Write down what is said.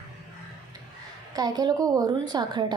काय काय लोक वरून साखर.